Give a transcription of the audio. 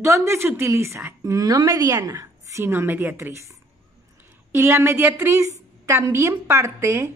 ¿Dónde se utiliza? No mediana, sino mediatriz. Y la mediatriz también parte